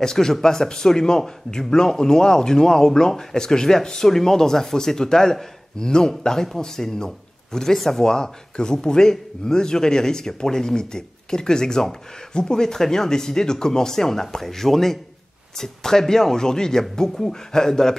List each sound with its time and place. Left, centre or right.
0.0 s speech: centre